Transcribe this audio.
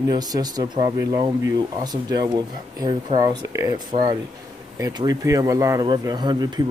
Near sister property, Longview, also dealt with heavy crowds at Friday. At 3 p.m., a line of roughly 100 people